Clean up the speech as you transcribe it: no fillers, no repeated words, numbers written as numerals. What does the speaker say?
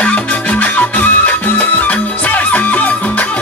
(no speech)